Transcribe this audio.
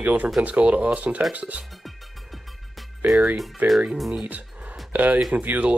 Going from Pensacola to Austin, Texas. Very, very neat. You can view the